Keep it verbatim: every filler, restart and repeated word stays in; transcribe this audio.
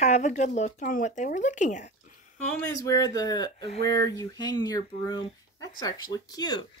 Have a good look on what they were looking at. Home is where the where you hang your broom. That's actually cute.